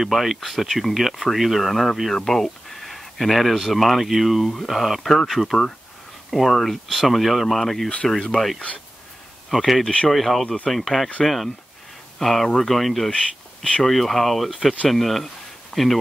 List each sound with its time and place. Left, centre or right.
0.0 s speech: centre
10.4 s speech: centre
10.7 s speech: centre